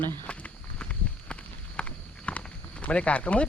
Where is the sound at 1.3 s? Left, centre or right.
Left.